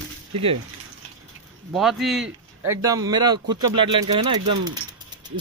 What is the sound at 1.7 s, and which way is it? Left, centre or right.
A man's voice, centre.